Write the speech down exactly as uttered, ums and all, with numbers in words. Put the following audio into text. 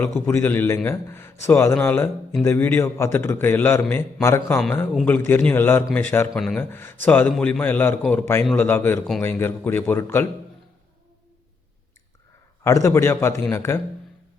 அளவுக்கு புரிதல் இல்லைங்க. ஸோ அதனால் இந்த வீடியோ பார்த்துட்டு இருக்க எல்லாருமே மறக்காமல் உங்களுக்கு தெரிஞ்சவங்க எல்லாருக்குமே ஷேர் பண்ணுங்கள். ஸோ அது மூலிமா எல்லாருக்கும் ஒரு பயனுள்ளதாக இருக்குங்க இங்கே இருக்கக்கூடிய பொருட்கள். அடுத்தபடியாக பார்த்தீங்கன்னாக்க.